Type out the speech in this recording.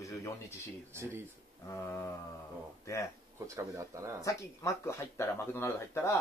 64日シリーズね。シリーズ。うん。で、こち亀であったな。さっきマック入ったら、マクドナルド入ったら、